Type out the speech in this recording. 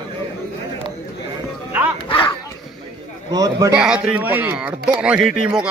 बहुत बढ़िया बेहतरीन पकड़ दोनों ही टीमों का।